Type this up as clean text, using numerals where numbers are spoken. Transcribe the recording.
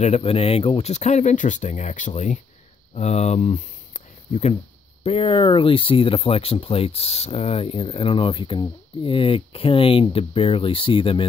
At an angle, which is kind of interesting, actually. You can barely see the deflection plates. I don't know if you can kind of barely see them.